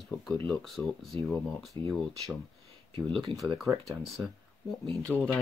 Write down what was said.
But good luck, so 0 marks for you, old chum. If you were looking for the correct answer, what means all that?